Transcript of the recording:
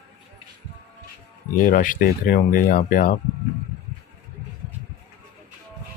ये रश देख रहे होंगे यहाँ पे आप।